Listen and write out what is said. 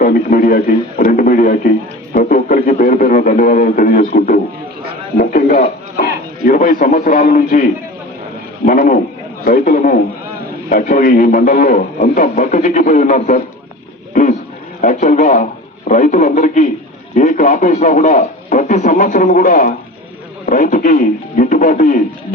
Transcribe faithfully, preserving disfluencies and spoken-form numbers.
Electronic మీడియాకి, print మీడియాకి, ప్రతి ఒక్కరికి పేరు పేరున ధన్యవాదాలు తెలియజేసుకుంటూ, ముఖ్యంగా ఇరవై సంవత్సరాల నుంచి మనము రైతులము యాక్చువల్గా ఈ మండలంలో అంతా బక్కచిక్కిపోయి ఉన్నారు సార్. ప్లీజ్, యాక్చువల్గా రైతులందరికీ ఏ క్రాప్ వేసినా కూడా ప్రతి సంవత్సరం కూడా రైతుకి గిట్టుబాటు.